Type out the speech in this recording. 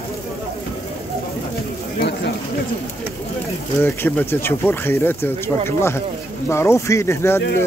كما تشوفوا الخيرات تبارك الله معروفين هنا.